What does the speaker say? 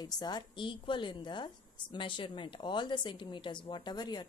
Are equal in the measurement. All the centimeters, whatever you are